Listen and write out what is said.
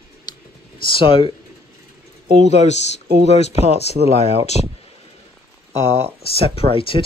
So all those parts of the layout are separated.